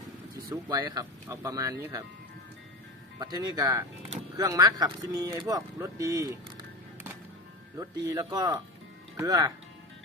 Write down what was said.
สิสุกไวครับ เอาประมาณนี้ครับ บัดทีนี้ก็เครื่องหมักครับ สิมีไอ้พวกรสดี รสดีแล้วก็เกลือ